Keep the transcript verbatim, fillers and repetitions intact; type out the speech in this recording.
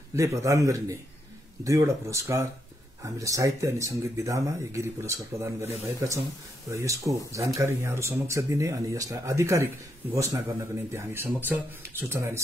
ले प्रदान गरिने दुईवटा पुरस्कार हामीले साहित्य अनि संगीत विधामा यो गिरी पुरस्कार प्रदान गर्ने भएका छौं र यसको जानकारी यहाँहरू समक्ष दिने अनि यसलाई आधिकारिक घोषणा गर्नको निम्ति हामी समक्ष सूचना।